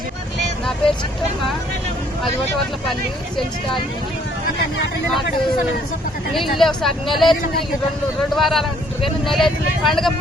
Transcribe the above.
నా పేరు చిట్టమ్మ, మాది వటవర్లపల్లి సెంచ్ కాలనీ. మాకు నీళ్ళు లేవు సార్. నెల అవుతుంది, 2 వారాలు అంటున్నారు కానీ నెల అవుతుంది. పండుగ.